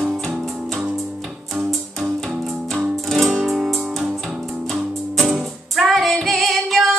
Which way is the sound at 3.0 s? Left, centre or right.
Centre.